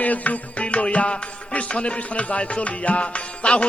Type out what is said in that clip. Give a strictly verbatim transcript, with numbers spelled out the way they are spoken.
যুক্তি লইয়া পিছনে পিছনে যায় চলিয়া। তাহলে।